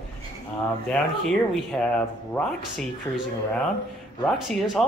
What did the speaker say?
Down here we have Roxy cruising around. Roxy is